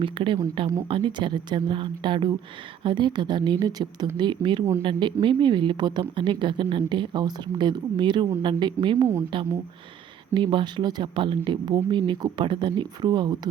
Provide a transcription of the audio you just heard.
ఇక్కడే ఉంటాము అని శరత్చంద్ర అంటాడు. అదే కదా నేను చెప్తుంది, మీరు ఉండండి మేమే వెళ్ళిపోతాం అని గగన్ అంటే అవసరం లేదు, మీరు ఉండండి మేము ఉంటాము. నీ భాషలో చెప్పాలంటే భూమి నీకు పడదని ప్రూవ్ అవుతుంది.